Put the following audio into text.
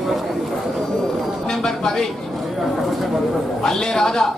Number 10 Alle Radha.